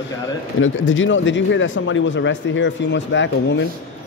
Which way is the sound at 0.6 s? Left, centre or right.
Left.